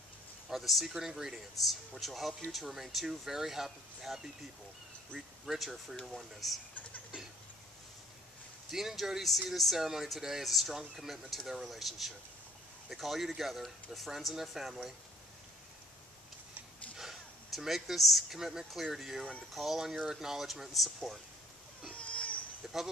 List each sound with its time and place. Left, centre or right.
0.5 s speech: centre
5.5 s speech: centre
8.7 s speech: centre
16.9 s speech: centre
21.9 s a sound: left